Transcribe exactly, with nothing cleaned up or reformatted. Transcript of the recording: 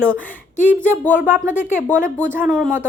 কি যে বলবো আপনাদেরকে বলে বোঝানোর মতো।